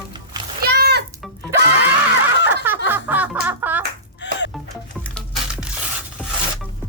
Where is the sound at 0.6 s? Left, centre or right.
Right.